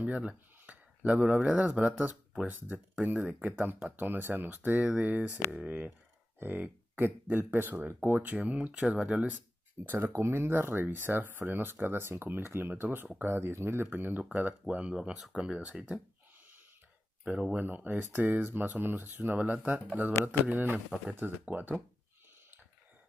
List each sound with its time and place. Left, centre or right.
0.0 s speech: right
8.4 s speech: right
9.8 s speech: right
13.8 s speech: right
17.2 s speech: right